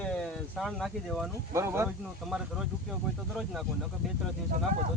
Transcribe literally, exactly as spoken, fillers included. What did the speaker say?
સાણ નાખી દેવાનું. બરોબર. દરરોજનું તમારે દરરોજ ઉપયોગ હોય તો દરરોજ નાખો, નકર બે ત્રણ દિવસે નાખો તો.